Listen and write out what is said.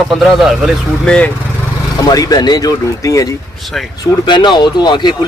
15,000 वाले सूट में हमारी बहनें जो ढूंढती हैं जी, सही। सूट पहना हो तो आंखें खुली।